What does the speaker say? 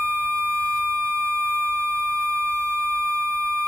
(no speech)